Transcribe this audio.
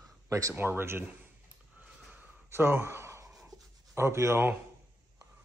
Makes it more rigid. So I hope you all